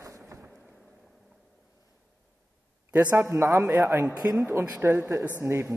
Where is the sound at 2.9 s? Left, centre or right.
Right.